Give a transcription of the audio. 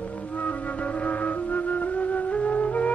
(no speech)